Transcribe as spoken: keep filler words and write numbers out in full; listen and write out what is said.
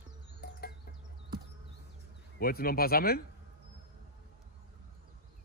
Wolltest du noch ein paar sammeln?